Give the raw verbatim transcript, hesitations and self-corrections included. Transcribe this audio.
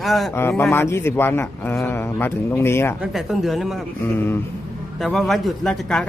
เอ่อประมาณ ยี่สิบ วันอ่ะเออมาถึงตรงนี้อ่ะ ตั้งแต่ต้นเดือนแล้วมั้งครับ อืม แต่ว่าวันหยุดราชการ